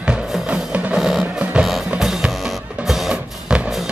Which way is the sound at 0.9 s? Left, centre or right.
Centre.